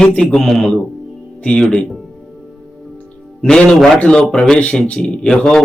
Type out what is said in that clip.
నీతి గుమ్మములు తీయుడి, నేను వాటిలో ప్రవేశించి.